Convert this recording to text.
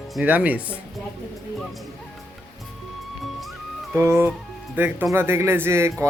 নিরামিষ। তো তোমরা দেখলে যে।